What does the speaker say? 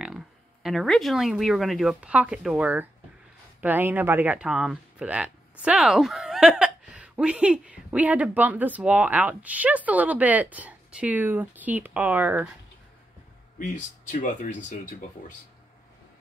And originally we were going to do a pocket door, but ain't nobody got time for that. So we had to bump this wall out just a little bit to keep our... We used 2x3s instead of 2x4s.